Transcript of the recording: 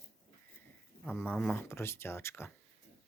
А мама простячка.